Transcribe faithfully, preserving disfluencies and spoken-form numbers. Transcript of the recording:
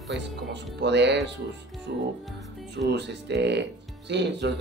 pues como su poder, sus, su, sus, este, sí, sus